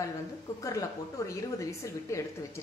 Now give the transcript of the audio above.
வந்து குக்கரில் போட்டு ஒரு 20 விசில் விட்டு எடுத்து வச்சிருக்கேன்.